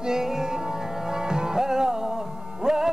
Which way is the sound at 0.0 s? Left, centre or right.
Centre.